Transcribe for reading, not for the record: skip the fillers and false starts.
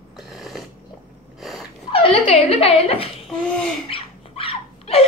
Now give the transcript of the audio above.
Look at him, look at him, look.